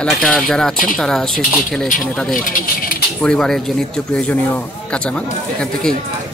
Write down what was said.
এলাকার যারা আছেন তারা শেষ বিকেলে এখানে তাদের পরিবারের যে নিত্য প্রয়োজনীয় কাঁচামাল এখান থেকেই।